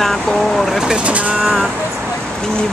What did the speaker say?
Naa ko rafet na nit ñi.